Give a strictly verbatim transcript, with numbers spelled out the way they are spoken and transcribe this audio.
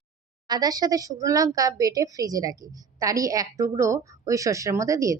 আদার সাথে শুকনো লঙ্কা বেটে ফ্রিজে রাখি, তারই এক টুকরো ওই সর্ষের মধ্যে দিয়ে।